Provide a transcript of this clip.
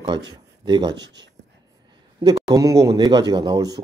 가지야? 네 가지지. 근데 검은 공은 네 가지가 나올 수가.